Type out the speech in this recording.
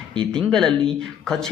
ಈ ತಿಂಗಳಲ್ಲಿ.